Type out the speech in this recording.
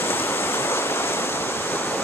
(no speech)